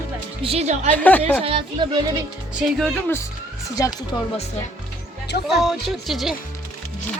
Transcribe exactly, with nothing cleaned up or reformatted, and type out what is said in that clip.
Bir şey diyeceğim. Anne, senin hayatında böyle bir şey gördün mü? Sıcak su torbası. Çok Oo, çok cici.